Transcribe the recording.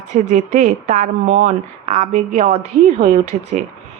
যেতে তার মন আবেগে অধীর হয়ে উঠেছে।